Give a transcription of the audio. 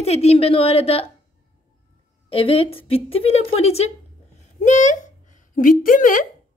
Edeyim ben o arada. Evet, bitti bile Policim. Ne? Bitti mi?